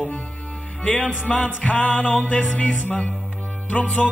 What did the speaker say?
Ernst meint's keiner und das wissen wir. Drum sag